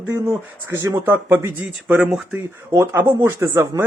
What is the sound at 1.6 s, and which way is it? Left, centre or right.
Speech, centre.